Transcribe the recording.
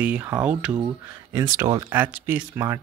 How to install HP Smart.